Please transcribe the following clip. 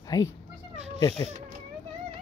Hej.